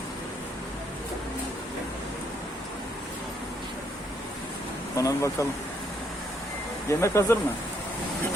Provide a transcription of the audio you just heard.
Ona bir bakalım. Yemek hazır mı?